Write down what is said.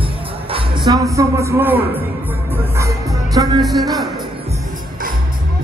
It sounds so much lower. Turn that shit up.